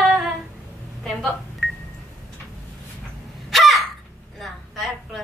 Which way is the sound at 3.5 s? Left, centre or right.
Centre.